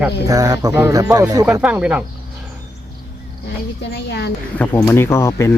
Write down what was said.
ครับ ครับ ขอบคุณครับ เว้าสู่กันฟังพี่น้อง ใช้วิจารณญาณ ครับผม อันนี้ก็เป็น